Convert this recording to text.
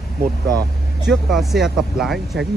Một chiếc xe tập lái tránh.